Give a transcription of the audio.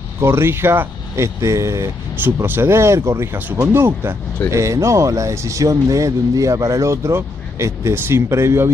Corrija su proceder, corrija su conducta. Sí. No la decisión de un día para el otro, sin previo aviso.